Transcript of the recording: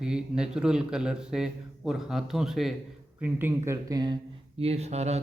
ही natural colour से और हाथों से प्रिंटिंग करते हैं। ये सारा।